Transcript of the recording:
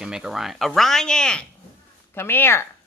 Make Orion. Orion! Come here.